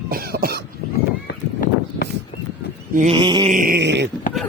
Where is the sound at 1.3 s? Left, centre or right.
Left.